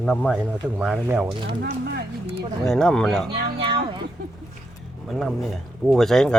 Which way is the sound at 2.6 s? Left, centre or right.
Centre.